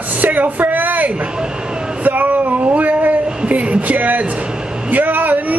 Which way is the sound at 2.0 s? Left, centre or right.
Right.